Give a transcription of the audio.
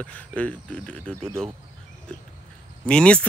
Ministre.